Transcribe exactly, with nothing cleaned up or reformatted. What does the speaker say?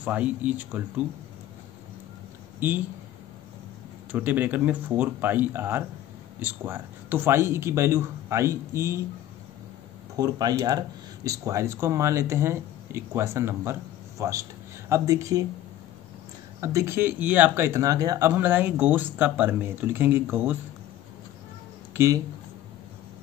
Phi equal to E छोटे bracket में four pi are square. तो फाई ई की value I E four pi r square, इसको हम मान लेते हैं equation number first. अब देखिए अब देखिए ये आपका इतना आ गया। अब हम लगाएंगे गौस का प्रमेय, तो लिखेंगे गौस के।